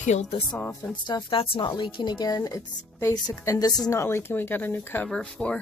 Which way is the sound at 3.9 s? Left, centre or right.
Left.